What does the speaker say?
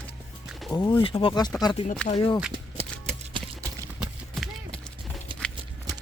Uy, sa wakas nakarating na tayo.